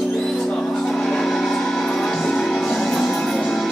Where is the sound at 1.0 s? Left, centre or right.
Centre.